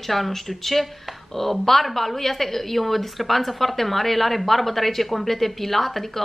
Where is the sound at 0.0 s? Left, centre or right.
Centre.